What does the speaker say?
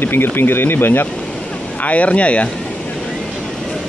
Di pinggir-pinggir ini banyak airnya ya.